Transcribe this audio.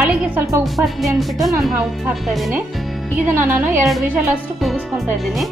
ಕಾಳಿಗೆ ಸ್ವಲ್ಪ ಉಪ್ಪು ಹಾಕ್ಲಿ ಅಂದ್ಬಿಟ್ಟು ನಾನು ಉಪ್ಪು ಹಾಕ್ತಾ ಇದ್ದೀನಿ. ಇದನ್ನು ನಾನು 2 ವಿಷಲ್ ಅಷ್ಟು ಕೂಗಿಸ್ಕೊತಾ ಇದ್ದೀನಿ.